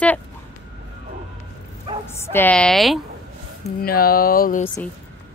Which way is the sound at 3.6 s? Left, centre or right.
Left.